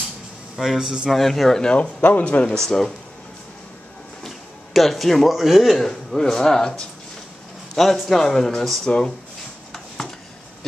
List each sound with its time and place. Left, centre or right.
0.6 s speech: centre
1.1 s a man's voice: centre
1.6 s speech: left
2.6 s a man's voice: centre
4.7 s a man's voice: centre
5.9 s a man's voice: centre
9.7 s a sound: centre